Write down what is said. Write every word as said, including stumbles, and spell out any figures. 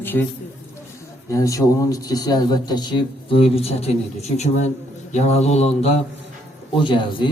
Ki, yəni ki, onun itkisi əlbəttə ki, böyük bir çətin idi. Çünki mən yaralı olanda o gəldi.